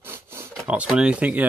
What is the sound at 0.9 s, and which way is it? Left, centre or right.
Speech, centre.